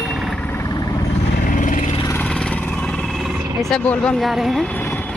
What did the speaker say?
ये सब बोलबम जा रहे हैं।